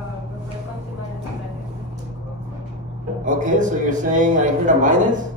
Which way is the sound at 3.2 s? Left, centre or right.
Right.